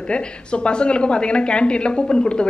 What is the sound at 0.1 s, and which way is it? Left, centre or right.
A woman's voice, left.